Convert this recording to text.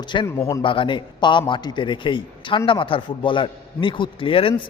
করছেন মোহনবাগানে, পা মাটিতে রেখেই। ঠান্ডা মাথার ফুটবলার, নিখুঁত ক্লিয়ারেন্স।